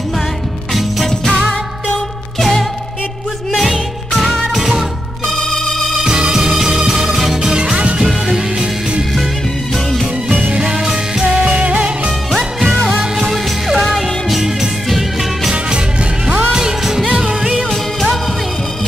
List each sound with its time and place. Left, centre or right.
3.5 s music: centre
5.5 s organ: centre
6.0 s music: centre
7.5 s music: right
8.0 s music: centre
10.5 s music: centre
11.4 s music: right
12.3 s music: centre
16.5 s music: centre